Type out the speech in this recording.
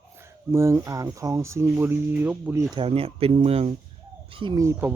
เมืองอ่างทองสิงห์บุรีลพบุรีแถวเนี้ยเป็นเมือง ที่มีประ